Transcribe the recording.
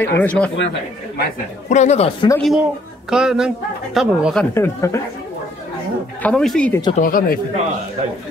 お願いします。ごめんなさい。前ですね。これはなんか砂肝かなん多分わかんない。頼みすぎてちょっとわかんないです。